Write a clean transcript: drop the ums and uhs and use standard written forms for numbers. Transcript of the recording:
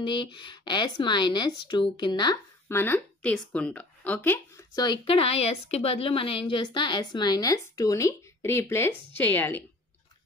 Yes minus 2 కింద మనం తీసుకుంటాం. ఓకే, సో ఇక్కడ ఎస్కి బదులు మనం ఏం చేస్తాం? ఎస్ మైనస్ 2ని రీప్లేస్ చేయాలి.